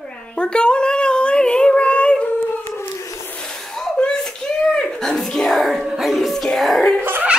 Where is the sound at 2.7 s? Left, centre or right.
Left.